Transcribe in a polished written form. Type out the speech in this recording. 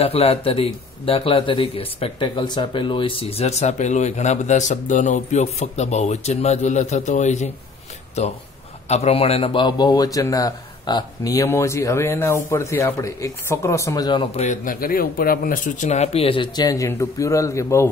દાખલા તરીકે સ્પેક્ટેકલ્સ આપેલું હોય, સીઝર્સ આપેલું હોય. ઘણા બધા શબ્દોનો ઉપયોગ ફક્ત બહુવચનમાં જ ઓલા થતો હોય છે. તો આ પ્રમાણેના બહુવચનના આ નિયમો છે. હવે એના ઉપરથી આપણે એક ફકરો સમજવાનો પ્રયત્ન કરીએ. ઉપર આપણને સૂચના આપીએ છીએ, change into plural કે બહુ.